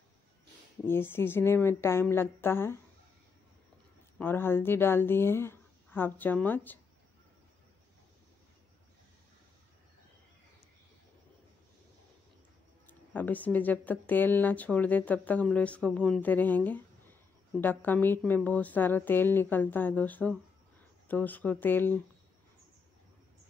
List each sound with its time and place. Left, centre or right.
0.8 s speech: centre
4.2 s speech: centre
12.8 s speech: centre